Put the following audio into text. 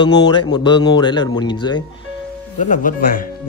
Ngô đấy, một bơ ngô đấy là 1.500. Rất là vất vả.